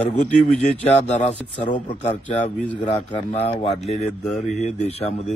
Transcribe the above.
घरगुती विजेच्या दरात सर्व प्रकारच्या वीज ग्राहकांना वाढलेले दर हे देशामध्ये.